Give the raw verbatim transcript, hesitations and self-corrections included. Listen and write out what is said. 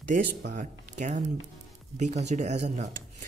This part can be considered as a nut.